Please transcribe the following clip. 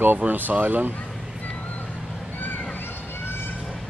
Governors Island.